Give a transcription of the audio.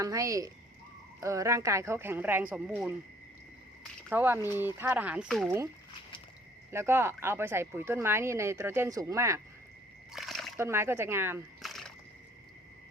ำให้ ร่างกายเขาแข็งแรงสมบูรณ์ เพราะว่ามีธาตุอาหารสูง แล้วก็เอาไปใส่ปุ๋ยต้นไม้นี่ไนโตรเจนสูงมาก ต้นไม้ก็จะงาม